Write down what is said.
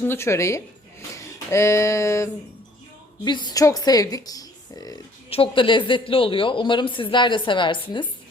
Çöreği. Biz çok sevdik. Çok da lezzetli oluyor. Umarım sizler de seversiniz.